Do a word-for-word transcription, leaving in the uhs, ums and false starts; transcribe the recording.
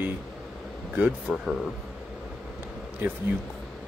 Good for her if you